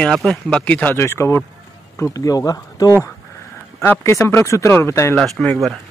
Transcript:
आप बाकी था जो इसका वो टूट गया होगा। तो आपके संपर्क सूत्र और बताएं लास्ट में एक बार।